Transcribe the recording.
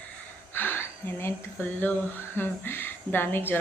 ನೆನ್ನೆ ಫುಲ್ಲು ದಾನಿಗೆ ಜ್ವರ.